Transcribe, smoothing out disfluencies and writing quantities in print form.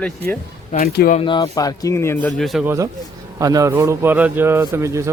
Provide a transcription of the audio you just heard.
છીએ રાણકી વાવના પાર્કિંગની અંદર જોઈ શકો છો અને રોડ ઉપર જ તમે જોઈ શકો.